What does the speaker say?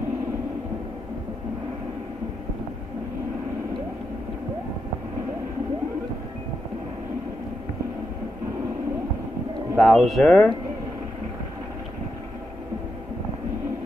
Bowser.